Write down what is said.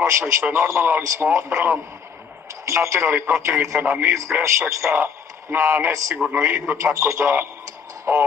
Promašili, što je normalno, ali smo odbranom naterali protivnika na niz grešaka, na nesigurnu igru, tako da.